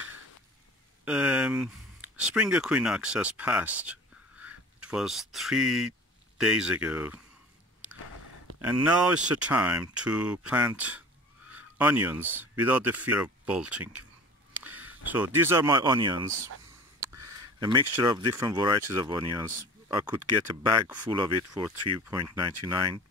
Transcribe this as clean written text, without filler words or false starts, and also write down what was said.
Spring equinox has passed. It was 3 days ago. And now is the time to plant onions without the fear of bolting. So these are my onions, a mixture of different varieties of onions. I could get a bag full of it for 3.99.